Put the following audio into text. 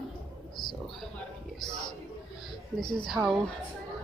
So yes, this is how.